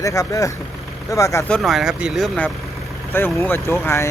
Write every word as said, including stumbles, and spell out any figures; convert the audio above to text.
นะครับเด้อแต่ว่ากัดส่วนหน่อยนะครับที่ลืมนะครับ ใส่หูกระจกให้